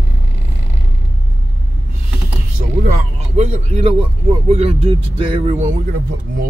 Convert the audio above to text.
So we're gonna, you know what we're gonna do today, everyone? We're gonna put most.